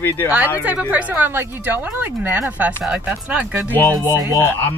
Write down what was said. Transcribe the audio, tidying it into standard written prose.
We do. I'm the type of person where I'm like, you don't want to like manifest that. Like, that's not good to even say that. Whoa.